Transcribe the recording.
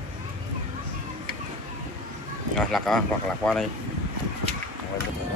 Rồi lật hoặc lật qua đây.